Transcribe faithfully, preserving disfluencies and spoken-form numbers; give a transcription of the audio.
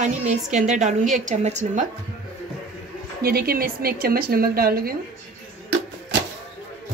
पानी मैं इसके अंदर डालूंगी एक चम्मच नमक। ये देखिए मैं इसमें एक चम्मच नमक डाल रही हूँ।